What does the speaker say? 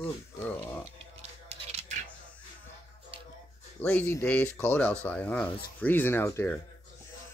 Good girl. Lazy day. It's cold outside, huh? It's freezing out there.